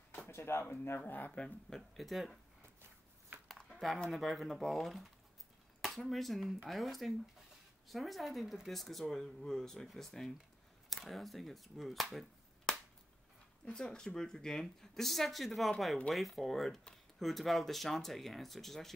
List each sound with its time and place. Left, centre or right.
0.3 s speech: left
1.3 s speech: centre
2.0 s speech: centre
4.1 s speech: centre
12.7 s finger snapping: centre
13.7 s speech: centre